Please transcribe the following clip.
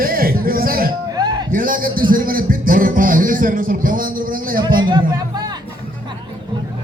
ಏ, ಇದು ಸರ್. ಹೇಳಾಕತ್ತೀವಿ ಸರಿ ಮನೆ ಬಿದ್ದ. ನೋಡ್ರಪ್ಪ, ಹೇಳಿ ಸರ್ ಇನ್ನೊಂದ್ ಸ್ವಲ್ಪ. ಯವ್ವ ಅಂದ್ರೆ ಬರಂಗಿಲ್ಲ, ಯಪ್ಪ ಅಂದ್ರೆ ಬರಂಗಿಲ್ಲ.